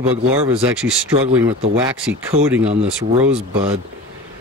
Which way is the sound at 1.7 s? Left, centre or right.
Centre.